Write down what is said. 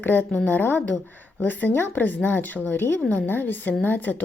Секретну нараду лисеня призначило рівно на 18.